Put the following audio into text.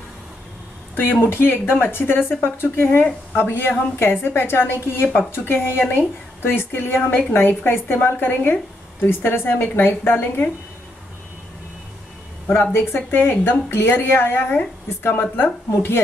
तो ये मुठिए एकदम अच्छी तरह से पक चुके हैं। अब ये हम कैसे पहचानें कि ये पक चुके हैं या नहीं, तो इसके लिए हम एक नाइफ का इस्तेमाल करेंगे। तो इस तरह से हम एक नाइफ डालेंगे और आप देख सकते हैं एकदम क्लियर ये आया है, इसका मतलब मुठिए।